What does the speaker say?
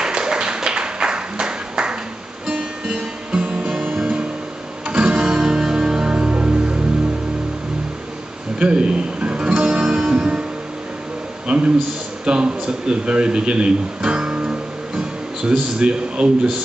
Okay, I'm going to start at the very beginning. So this is the oldest